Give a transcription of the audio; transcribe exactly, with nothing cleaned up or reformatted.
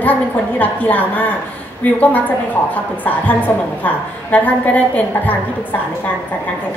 ท่านเป็นคนที่รักกีฬามาก วิวก็มักจะไปขอคำปรึกษาท่านเสมอค่ะ และท่านก็ได้เป็นประธานที่ปรึกษาในการจัดการแข่ง